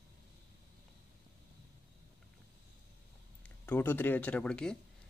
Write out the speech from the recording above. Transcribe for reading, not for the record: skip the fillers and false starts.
2 to 3 వచ్చేటప్పటికి.